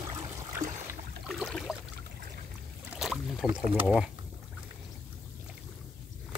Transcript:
ធំធំល្អ។